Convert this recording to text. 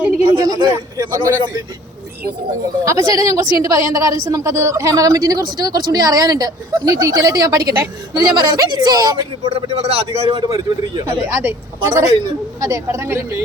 എനിക്ക് ഇരിക്കാൻ പറ്റില്ല. അപ്പൊ ചേട്ടാ, ഞാൻ കുറച്ച് കഴിഞ്ഞിട്ട് പറയാം. എന്താ കാരണം വെച്ചാൽ നമുക്കത് ഹേമ കമ്മിറ്റിനെ കുറിച്ചിട്ട് കുറച്ചുകൂടി അറിയാനുണ്ട്. ഇനി ഡീറ്റെയിൽ ആയിട്ട് ഞാൻ പഠിക്കട്ടെ, എന്നിട്ട് ഞാൻ പറയാം. റിപ്പോർട്ടിനെ പറ്റി വളരെ ആധികാരികമായിട്ട് പഠിച്ചുകൊണ്ടിരിക്കുകയാണ്. അതെ. പഠനം കഴിഞ്ഞു. അതെ, പഠനം കഴിഞ്ഞു.